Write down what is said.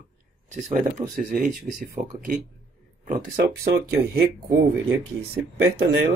Não sei se vai dar para vocês verem, deixa eu ver se foca aqui. Pronto, essa opção aqui, ó, Recovery aqui. Você aperta nela.